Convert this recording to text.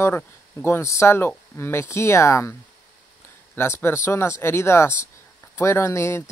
Gonzalo Mejía. Las personas heridas fueron